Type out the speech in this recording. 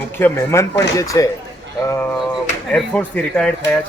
મુખ્ય મહેમાન પણ જે છે એરફોર્સથી રિટાયર્ડ થયા.